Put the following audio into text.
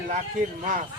লাখির মাছ।